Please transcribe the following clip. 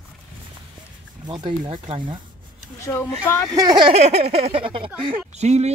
Wat delen, hè, kleine? Zo, mijn paard. Zien jullie?